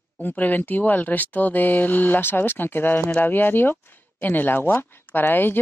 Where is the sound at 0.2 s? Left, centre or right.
Left.